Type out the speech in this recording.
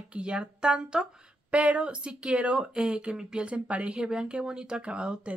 Maquillar tanto, pero sí quiero que mi piel se empareje. Vean qué bonito acabado te